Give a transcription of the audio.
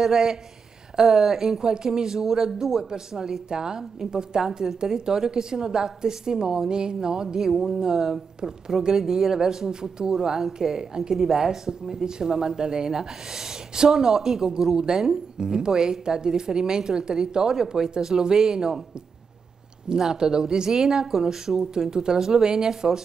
In qualche misura due personalità importanti del territorio che siano da testimoni, no, di un progredire verso un futuro anche diverso, come diceva Maddalena. Sono Igor Gruden, il poeta di riferimento del territorio, poeta sloveno, nato ad Aurisina, conosciuto in tutta la Slovenia e forse